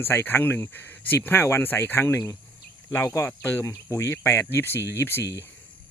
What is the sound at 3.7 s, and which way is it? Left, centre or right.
Speech, left.